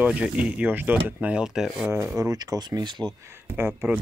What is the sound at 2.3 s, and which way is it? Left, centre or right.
Speech, right.